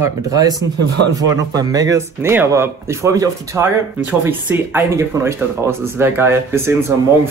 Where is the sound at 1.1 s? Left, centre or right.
Centre.